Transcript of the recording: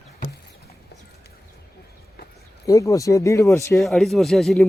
1 वर्षे, 1.5 वर्षे, 2.5 वर्षे अशी लिंबू.